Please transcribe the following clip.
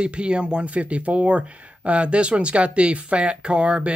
CPM 154. This one's got the fat carb.